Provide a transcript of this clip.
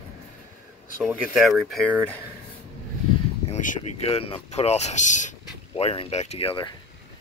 So we'll get that repaired and we should be good, and I'll put all this wiring back together.